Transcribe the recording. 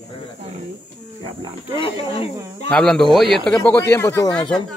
Hablando hoy, esto que poco tiempo estuvo en el sol.